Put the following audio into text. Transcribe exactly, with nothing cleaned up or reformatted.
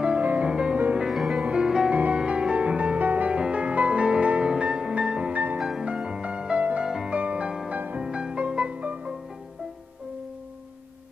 (no speech)